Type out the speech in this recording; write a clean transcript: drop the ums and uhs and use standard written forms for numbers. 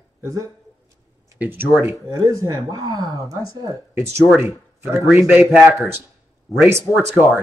Is it? It's Jordy. It is him. Wow, nice hit. It's Jordy for the Green Bay Packers. Ray Sports Cards.